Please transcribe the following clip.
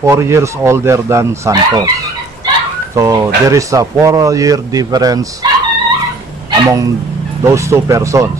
4 years older than Santos. So there is a 4-year difference among those two persons.